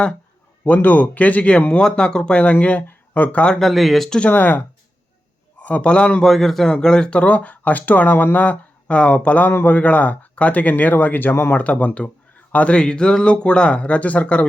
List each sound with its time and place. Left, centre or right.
0.6 s speech: left
3.6 s a man's voice: centre
4.3 s speech: left
5.5 s a man's voice: left
6.2 s a man's voice: centre
6.7 s speech: centre